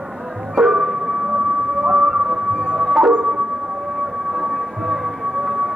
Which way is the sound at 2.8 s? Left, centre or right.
Centre.